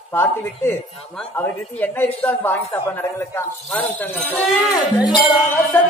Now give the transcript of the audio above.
பார்த்து விட்டு அவர்களுக்கு என்ன இருக்குதோ அது வாங்கி சாப்பிட நடங்களுக்கா.